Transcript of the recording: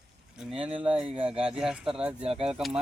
ಇನ್ನೇನಿಲ್ಲ, ಈಗ ಗಾದಿ ಹಾಸ್ತಾರ, ಜಳಕ.